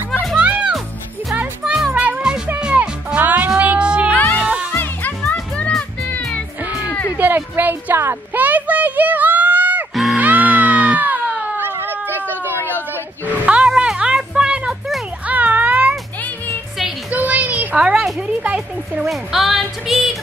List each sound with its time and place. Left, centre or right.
0.4 s music: centre
2.6 s cat: centre
4.1 s cat: left
4.4 s music: centre
4.6 s music: left
6.6 s a sound: right
10.1 s music: centre
11.0 s a sound: centre
13.5 s music: centre
15.2 s a sound: right
17.1 s a sound: centre
19.0 s music: centre